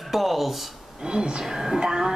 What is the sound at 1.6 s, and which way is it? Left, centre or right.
Speech, centre.